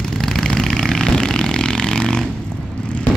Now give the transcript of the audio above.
(no speech)